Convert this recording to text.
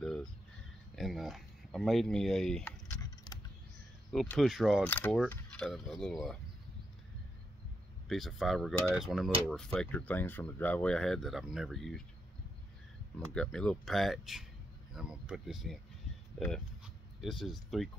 Does. And I made me a little push rod for it out of a little piece of fiberglass, one of them little reflector things from the driveway I had that I've never used. I'm gonna got me a little patch, and I'm gonna put this in. This is 3/4.